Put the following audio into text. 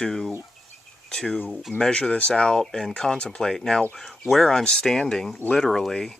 to measure this out and contemplate. Now, where I'm standing, literally,